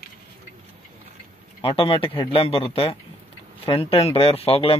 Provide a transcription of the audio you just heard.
Automatic head lamp ಬರುತ್ತೆ. Front and rear fog lamp.